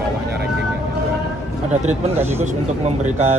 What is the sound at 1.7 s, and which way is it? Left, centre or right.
Speech, right.